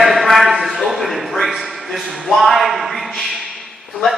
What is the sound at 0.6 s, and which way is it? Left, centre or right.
Speech, centre.